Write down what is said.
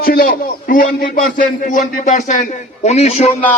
ছিল 20%, 20%, 1900 না।